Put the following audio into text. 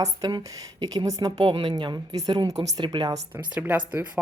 Якимось наповненням, візерунком сріблястим, сріблястою.